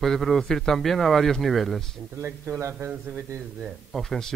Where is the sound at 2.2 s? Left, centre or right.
Right.